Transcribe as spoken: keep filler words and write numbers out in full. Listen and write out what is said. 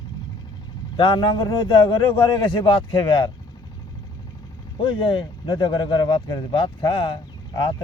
তা নাঙ্গর নদী করে ঘরে গেছে ভাত খেবে আর ওই যে নদী করে ঘরে ভাত খেয়েছে, ভাত খা। হাত।